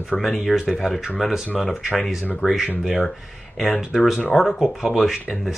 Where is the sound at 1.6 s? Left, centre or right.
Centre.